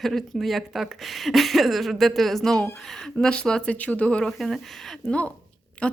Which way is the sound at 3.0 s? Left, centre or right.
Centre.